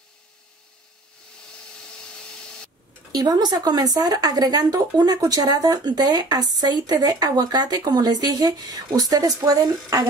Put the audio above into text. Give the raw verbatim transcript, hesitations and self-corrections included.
Y vamos a comenzar agregando una cucharada de aceite de aguacate. Como les dije, ustedes pueden agregar